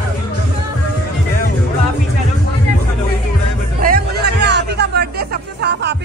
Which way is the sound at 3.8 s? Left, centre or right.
Right.